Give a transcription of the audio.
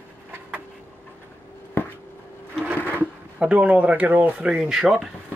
I don't know that I get all three in shot.